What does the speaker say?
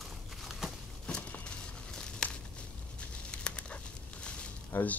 I was